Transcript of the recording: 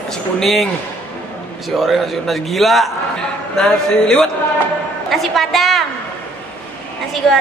Nasi kuning, nasi goreng, nasi gila, nasi liwet, nasi padang, nasi goreng.